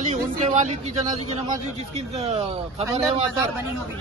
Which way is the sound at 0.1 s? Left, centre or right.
Centre.